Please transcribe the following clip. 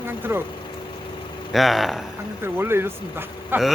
한강 트럭. 야. 한강 트럭 원래 이렇습니다.